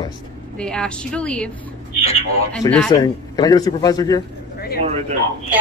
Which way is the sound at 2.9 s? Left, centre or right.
Centre.